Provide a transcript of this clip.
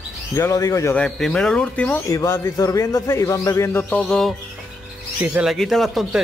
Ya lo digo yo, de primero al último y va disolviéndose y van bebiendo todo y se le quitan las tonterías.